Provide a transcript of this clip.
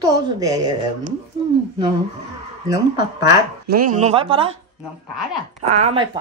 Gostoso dele. Não, não para. Não, não vai parar? Não para. Ah, mas